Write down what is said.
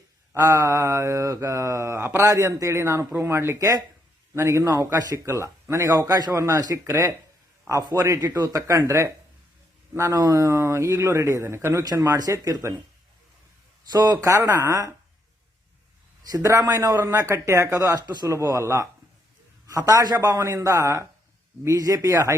ಅಪರಾಧಿ ಅಂತೇಳಿ ನಾನು ಪ್ರೂವ್ ಮಾಡಲಿಕ್ಕೆ ನನಗಿನ್ನೂ ಅವಕಾಶ ಸಿಕ್ಕಲ್ಲ. ನನಗೆ ಅವಕಾಶವನ್ನು ಸಿಕ್ಕರೆ, ಆ 482 ತಕ್ಕಂಡ್ರೆ ನಾನು ಈಗಲೂ ರೆಡಿ ಇದ್ದೇನೆ, ಕನ್ವಿಕ್ಷನ್ ಮಾಡಿಸೇ ತೀರ್ತೇನೆ. ಸೊ ಕಾರಣ, ಸಿದ್ದರಾಮಯ್ಯನವರನ್ನ ಕಟ್ಟಿ ಹಾಕೋದು ಅಷ್ಟು ಸುಲಭವಲ್ಲ. ಹತಾಶ ಭಾವನೆಯಿಂದ ಬಿಜೆಪಿಯ ಹೈ.